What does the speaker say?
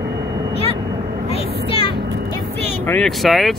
Yep, I stuck. Are you excited?